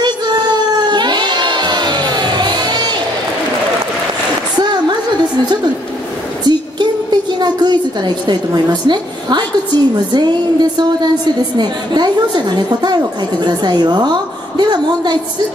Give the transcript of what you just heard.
イズ。さあ、まずはですね、ちょっと実験的なクイズからいきたいと思いますね。各チーム全員で相談してですね、代表者がね、答えを書いてくださいよ。では問題。